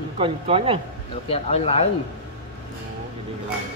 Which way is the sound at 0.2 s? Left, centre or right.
Centre.